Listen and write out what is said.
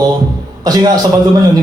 Kasi nga, Sabado man yun,